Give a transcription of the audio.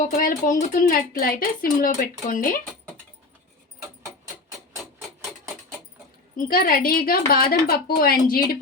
ఒకవేళ పొంగుతున్నట్లయితే సిమ్లో పెట్టుకోండి. ఇంకా రెడీగా బాదం పప్పు అండ్ జీడిపప్పు.